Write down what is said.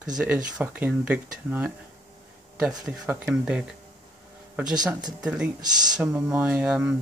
Because it is fucking big tonight. Definitely fucking big. I've just had to delete some of my